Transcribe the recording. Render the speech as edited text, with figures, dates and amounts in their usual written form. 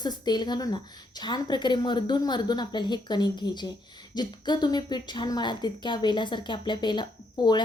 तेल घालून ना छान प्रकारे मर्दून मर्दून आपल्याला हे कणिक घ्यायचे. जितकं तुम्ही पीठ छान मळाल तितक्या वेलासारख्या आपल्या पोळ्या.